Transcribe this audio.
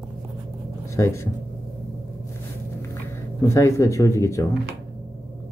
4x. 그럼 4x가 지워지겠죠.